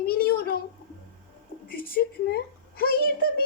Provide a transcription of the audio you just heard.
Biliyorum. Küçük mü? Hayır tabii.